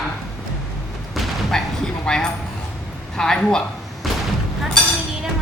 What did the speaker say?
แปะครีมลงไปครับ ทาให้ทั่ว นัดตรงนี้ได้ไหม